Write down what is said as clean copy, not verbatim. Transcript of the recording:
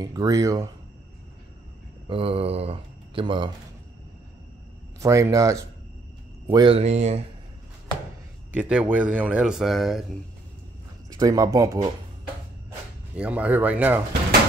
Grill, get my frame notch welded in, get that welded in on the other side, and straighten my bump up. Yeah, I'm out here right now.